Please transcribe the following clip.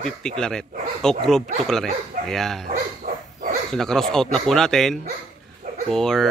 50 Claret. Oak Grove to Claret. Ayan. So naka-cross out na po natin for